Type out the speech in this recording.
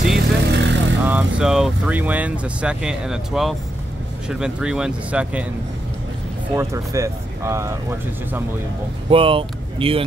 Season. So 3 wins, a second, and a 12th. Should have been 3 wins, a second, and 4th or 5th, which is just unbelievable. Well, you and